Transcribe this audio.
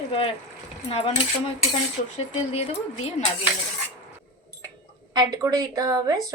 এবার নামানোর সময় একটুখানি সর্ষের তেল দিয়ে দেবো, দিয়ে নামিয়ে নেবো। অ্যাড করে দিতে হবে।